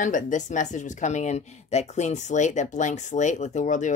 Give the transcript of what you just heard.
But this message was coming in, that clean slate, that blank slate, like the world.